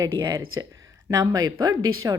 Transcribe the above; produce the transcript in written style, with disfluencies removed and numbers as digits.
Ready ஆயிடுச்சு. நம்ம இப்போ டிஷ் அவுட்.